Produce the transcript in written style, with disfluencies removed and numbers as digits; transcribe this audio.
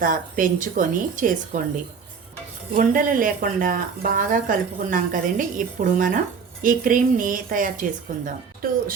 పెంచుకొని చేసుకోండి. ఉండలు లేకుండా బాగా కలుపుకున్నాం కదండి. ఇప్పుడు మనం ఈ క్రీమ్ని తయారు చేసుకుందాం.